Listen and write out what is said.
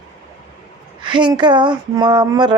ఇంకా మా అమ్మ.